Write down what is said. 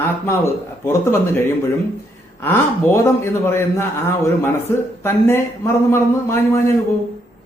ആത്മാവ് പുറത്തു വന്നു കഴിയുമ്പോഴും ആ ബോധം എന്ന് പറയുന്ന ആ ഒരു മനസ്സ് തന്നെ മറന്ന് മറന്ന് മാഞ്ഞു മാഞ്ഞങ്ങ് പോകും.